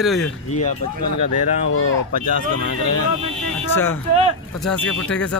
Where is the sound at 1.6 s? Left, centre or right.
Left.